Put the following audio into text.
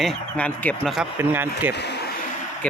งานเก็บนะครับ เป็นงานเก็บ